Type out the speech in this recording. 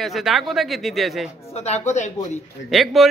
सदाकत कितनी देसे? सदाकत एक बोरी। एक बोरी।